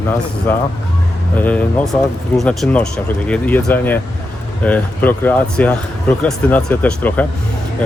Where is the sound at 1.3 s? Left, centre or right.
Centre.